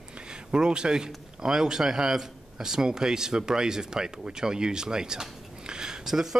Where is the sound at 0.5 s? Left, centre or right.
Right.